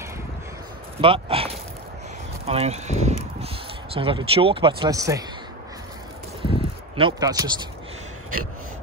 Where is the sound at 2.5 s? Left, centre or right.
Centre.